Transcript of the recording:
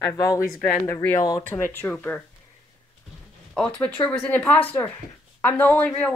I've always been the real Ultimate Trooper. Ultimate Trooper's an imposter. I'm the only real